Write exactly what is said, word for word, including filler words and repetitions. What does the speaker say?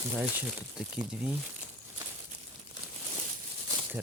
Далі тут такі дві.